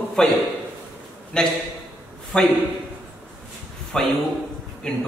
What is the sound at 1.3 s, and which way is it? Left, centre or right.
A man's voice, centre.